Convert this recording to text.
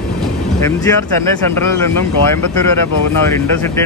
MGR Chennai സെൻട്രലിൽ നിന്നും കോയമ്പത്തൂർ വരെ പോകുന്ന ഒരു ഇന്റർസിറ്റി